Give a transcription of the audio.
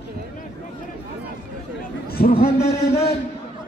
Surxondaryodan.